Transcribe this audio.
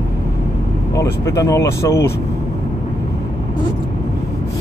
Olisi pitänyt olla se uusi.